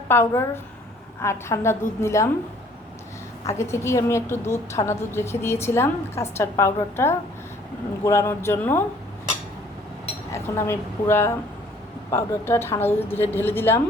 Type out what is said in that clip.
Powder আর ঠান্ডা দুধ নিলাম। আগে থেকেই আমি একটু দুধ, ঠান্ডা দুধ রেখে দিয়েছিলাম কাস্টার্ড পাউডারটা গোলানোর জন্য। এখন আমি পুরা পাউডারটা ঠান্ডা দুধ ঢেলে দিলাম।